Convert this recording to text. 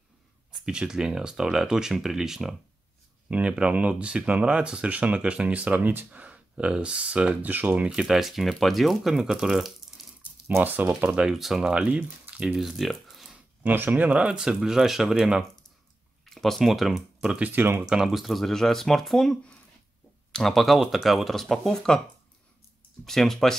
Впечатление оставляет. Очень прилично. Мне прям, ну, действительно нравится. Совершенно, конечно, не сравнить с дешевыми китайскими поделками, которые массово продаются на Али и везде. Ну, в общем, мне нравится. В ближайшее время посмотрим, протестируем, как она быстро заряжает смартфон. А пока вот такая вот распаковка. Всем спасибо.